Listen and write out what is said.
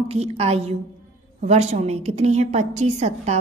की आयु वर्षों में कितनी है? 25, 57।